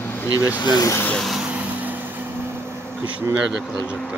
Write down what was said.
İyi beslenmişler. Kışın nerede kalacaklar?